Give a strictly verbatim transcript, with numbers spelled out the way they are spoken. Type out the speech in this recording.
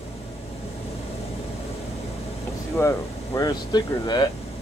Let's see where, where the sticker's at.